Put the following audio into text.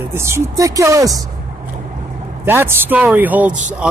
This is ridiculous. That story holds a